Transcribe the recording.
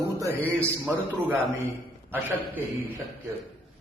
हे स्मर्तृगामी, अशक्य ही शक्य.